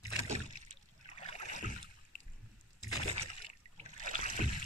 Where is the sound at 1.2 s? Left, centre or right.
Centre.